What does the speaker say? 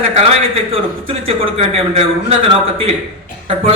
தலைமையகத்திற்கு ஒரு புத்துணர்ச்சி கொடுக்க வேண்டும் என்ற ஒரு உன்னத நோக்கத்தில் தற்பொழுது.